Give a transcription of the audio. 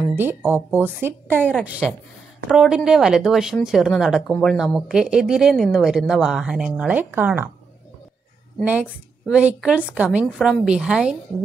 The opposite direction. റോഡിന്റെ വലതുവശം ചേർന്ന് നടക്കുമ്പോൾ നമുക്ക് എതിരെ നിന്ന് വരുന്ന വാഹനങ്ങളെ കാണാം. Next, vehicles coming from behind.